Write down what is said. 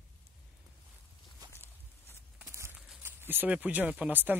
I sobie pójdziemy po następny.